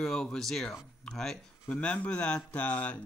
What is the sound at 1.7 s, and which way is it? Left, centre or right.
Speech, centre.